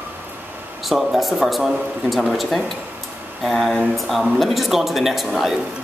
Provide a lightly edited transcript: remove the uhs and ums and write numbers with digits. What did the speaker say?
So that's the first one. You can tell me what you think. And let me just go on to the next one.